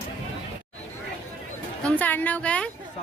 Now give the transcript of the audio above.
तुमचं आडनाव काय?